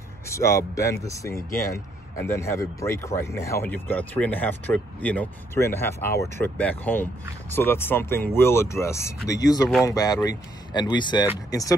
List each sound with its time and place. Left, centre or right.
0.3 s speech: centre